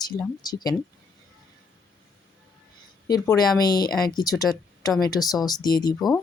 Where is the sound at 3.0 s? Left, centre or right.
Centre.